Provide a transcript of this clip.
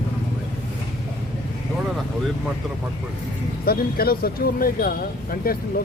ನೋಡೋಣ, ಅವ್ರು ಏನು ಮಾಡ್ತಾರೋ ಮಾಡ್ಕೊಳ್ಳಿ. ಸರ್, ನಿಮ್ಮ ಕೆಲವು ಸಚಿವರನ್ನ ಈಗ ಕಂಟೆಸ್ಟ್.